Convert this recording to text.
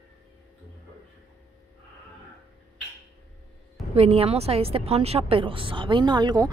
Veníamos a este pawn shop, pero ¿saben algo?